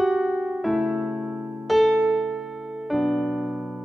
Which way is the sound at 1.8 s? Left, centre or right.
Right.